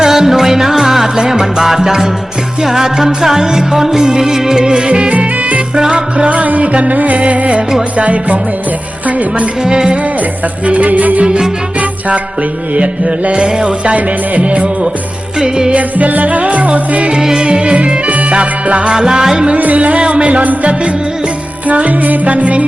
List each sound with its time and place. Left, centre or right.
0.0 s music: centre
5.1 s music: right
5.7 s music: right
6.3 s music: right
9.6 s music: right
10.7 s music: right
13.9 s music: right
15.4 s music: centre
15.7 s music: right
17.1 s music: centre
19.5 s music: right